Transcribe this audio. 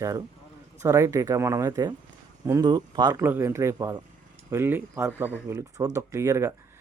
So right, ఇక మనమైతే ముందు పార్క్లోకి ఎంట్రీ అయిపోదాం. వెళ్ళి పార్క్ లోపలికి వెళ్ళి చూద్దాం క్లియర్గా.